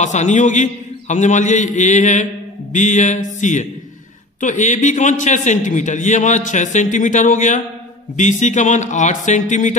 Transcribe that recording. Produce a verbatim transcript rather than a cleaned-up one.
आसानी होगी। हमने मान लिया ए है, बी है, सी है, तो ए बी का मान छह सेंटीमीटर, ये हमारा छह सेंटीमीटर हो गया, बी सी का मान आठ सेंटीमीटर।